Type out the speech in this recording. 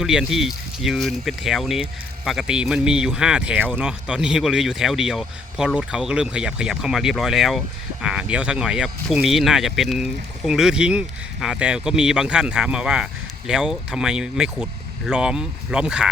ทุเรียนที่ยืนเป็นแถวนี้ ปกติมันมีอยู่ 5 แถวเนาะตอนนี้ก็เหลืออยู่แถวเดียวพอรถเขาก็เริ่มขยับขยับเข้ามาเรียบร้อยแล้ว เดี๋ยวสักหน่อยพรุ่งนี้น่าจะเป็นคงรื้อทิ้งแต่ก็มีบางท่านถามมาว่า แล้วทำไมไม่ขุดล้อมขาย